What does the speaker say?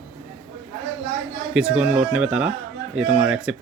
কিছুক্ষণ লোড নেবে তারা, এই তোমার অ্যাকসেপ্ট।